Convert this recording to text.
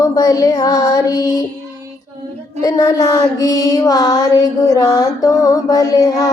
बलिहारी। न लागी वार गुरां तो बलिहारी।